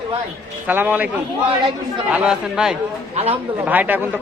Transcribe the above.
সালাম আলাইকুম, ভালো আছেন ভাই? ভাইটা কিন্তু।